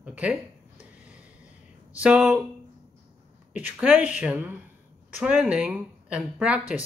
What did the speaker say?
Okay, so education, training, and practice.